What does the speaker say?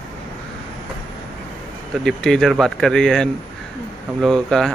तो दीप्ति इधर बात कर रही है हम लोगों का।